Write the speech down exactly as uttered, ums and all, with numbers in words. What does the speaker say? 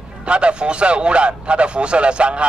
它的辐射污染，它的辐射的伤害。